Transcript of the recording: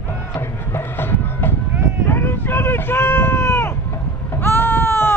Oh!